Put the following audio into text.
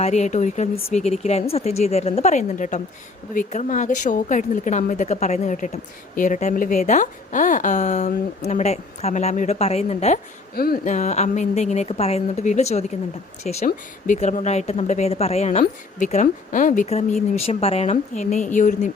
ഭാര്യയായിട്ട് ഒരിക്കലും നീ സ്വീകരിക്കില്ല എന്ന് സത്യം ചെയ്തു തരുമെന്ന് പറയുന്നുണ്ട് കേട്ടോ. അപ്പോൾ വിക്രം ആകെ ഷോക്കായിട്ട് നിൽക്കണം അമ്മ ഇതൊക്കെ പറയുന്നത് കേട്ടിട്ട്. ഈ ഒരു ടൈമിൽ വേദ നമ്മുടെ കമലാമ്മയോട് പറയുന്നുണ്ട്, അമ്മ എന്താ ഇങ്ങനെയൊക്കെ പറയുന്നുണ്ട് വീണ്ടും ചോദിക്കുന്നുണ്ട്. ശേഷം വിക്രമോടായിട്ട് നമ്മുടെ വേദ പറയണം, വിക്രം ഈ നിമിഷം പറയണം, എന്നെ ഈ ഒരു